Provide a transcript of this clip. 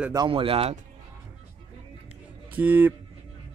Dá uma olhada. Que.